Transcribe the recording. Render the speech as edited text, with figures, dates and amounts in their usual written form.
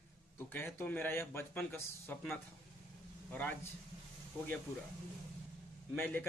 तो कहे तो मेरा यह बचपन का सपना था और आज हो गया पूरा। मैं लेकर।